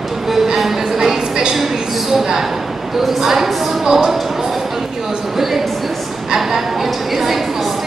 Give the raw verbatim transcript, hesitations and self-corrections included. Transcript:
To build, and there's a very special reason for that. There was a sudden spot of fifteen years will exist at that point in time.